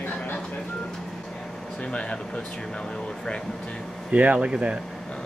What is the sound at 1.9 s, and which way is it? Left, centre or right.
Speech, left.